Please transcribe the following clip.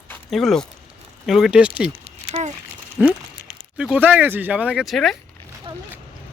এগুলো এগুলো কি টেস্টি? হ্যাঁ। হুম, তুই কোথায় গেছিস আমাদেরকে ছেড়ে? আমি।